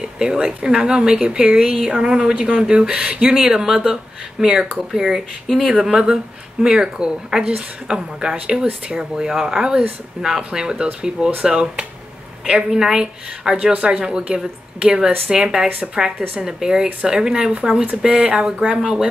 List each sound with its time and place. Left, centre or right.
0.0 s speech: centre